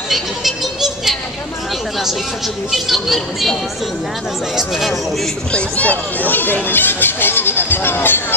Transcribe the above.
Not that I'm because of these Sitting that as I am home. It is the place that the Danish and the place we had loved.